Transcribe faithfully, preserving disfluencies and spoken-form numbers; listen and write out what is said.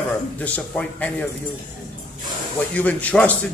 Disappoint any of you. What you've entrusted.